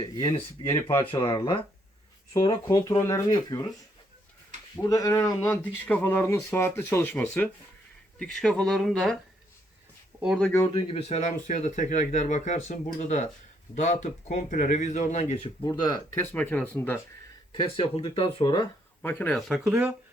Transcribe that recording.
Yeni yeni parçalarla. Sonra kontrollerini yapıyoruz. Burada en önemli olan dikiş kafalarının saatli çalışması. Dikiş kafalarını da orada gördüğün gibi Selami Usta'ya da tekrar gider bakarsın. Burada da dağıtıp komple revizyondan geçip burada test makinesinde test yapıldıktan sonra makineye takılıyor.